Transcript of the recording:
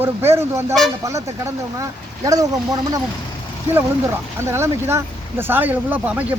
ஒரு பேருந்து வந்தாலும் இந்த பள்ளத்தை கடந்தோம்னா இடது பக்கம் போனோம்னா நம்ம கீழே விழுந்துடுறோம். அந்த நிலைமைக்கு தான் இந்த சாலைகள் ஃபுல்லாக இப்போ.